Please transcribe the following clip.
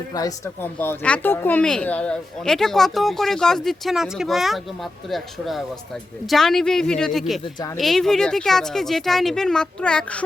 প্রাইসটা কম পাওয়া যায়। এত কমে। এটা কত করে গজ দিচ্ছেন আজকে ভাইয়া? থাকবে মাত্র 100 টাকা গজ থাকবে। যা নিবে এই ভিডিও থেকে, এই ভিডিও থেকে আজকে যেটাই নেবেন মাত্র 100।